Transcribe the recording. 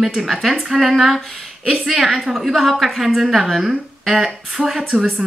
Mit dem Adventskalender. Ich sehe einfach überhaupt gar keinen Sinn darin, vorher zu wissen,